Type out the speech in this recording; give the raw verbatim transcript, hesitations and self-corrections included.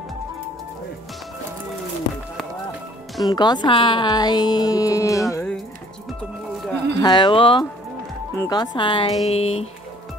唔該晒。係喎，唔該晒。